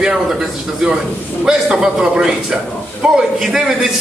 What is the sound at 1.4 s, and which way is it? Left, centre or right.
A man's voice, centre.